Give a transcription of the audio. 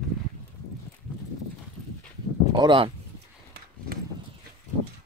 Hold on.